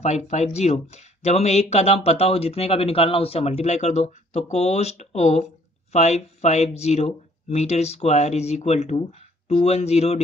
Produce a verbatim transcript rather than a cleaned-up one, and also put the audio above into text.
Five five zero. जब हमें एक का दाम पता हो, जितने का भी निकालना उससे मल्टीप्लाई कर दो, तो cost of five five zero metre square is equal to two one zero.